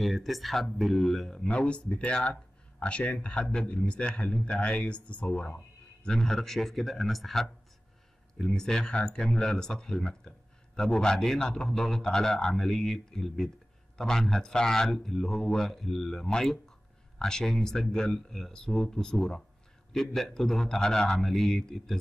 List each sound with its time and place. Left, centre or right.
0.0 s speech: centre
1.4 s speech: left
6.0 s a man's voice: centre